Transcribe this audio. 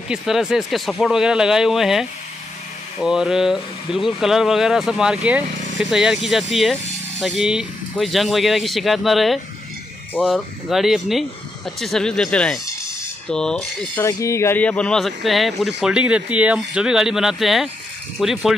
किस तरह से इसके सपोर्ट वगैरह लगाए हुए हैं और बिल्कुल कलर वगैरह सब मार के फिर तैयार की जाती है ताकि कोई जंग वगैरह की शिकायत ना रहे और गाड़ी अपनी अच्छी सर्विस देते रहें। तो इस तरह की गाड़ी आप बनवा सकते हैं। पूरी फोल्डिंग रहती है, हम जो भी गाड़ी बनाते हैं पूरी फोल्डिंग।